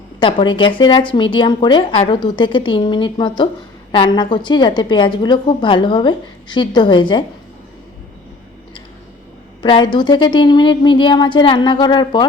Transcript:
তারপরে গ্যাসের আঁচ মিডিয়াম করে আরও 2 থেকে 3 মিনিট মতো রান্না করছি, যাতে পেঁয়াজগুলো খুব ভালোভাবে সিদ্ধ হয়ে যায়। প্রায় 2 থেকে 3 মিনিট মিডিয়াম আঁচে রান্না করার পর।